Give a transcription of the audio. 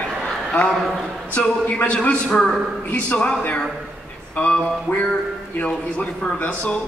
So you mentioned Lucifer, he's still out there. Where, you know, he's looking for a vessel.